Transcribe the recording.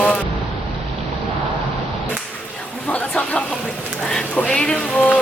엄마가 쳐다보고 있다. 고기 1인분.